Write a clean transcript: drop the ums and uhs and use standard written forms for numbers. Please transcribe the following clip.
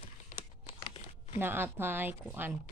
Naatay kuan.